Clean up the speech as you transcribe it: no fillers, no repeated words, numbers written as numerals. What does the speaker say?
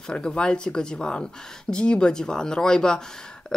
Vergewaltiger, die waren Diebe, die waren Räuber.